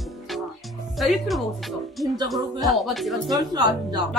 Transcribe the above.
나 1kg 먹을 수 있어. 진짜 그렇게? 어, 맞지, 맞지. 그럴 수가 진짜.